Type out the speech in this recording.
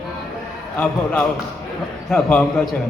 เอาพวกเรา ถ้าพร้อมก็เชิญ